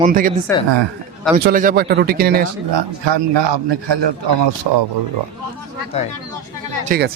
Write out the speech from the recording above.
মন থেকে দিছেন? হ্যাঁ। আমি চলে যাব, একটা রুটি কিনে নিয়ে আসি। খান না, আপনি খাইলে তো আমার সব হবে। তাই, ঠিক আছে।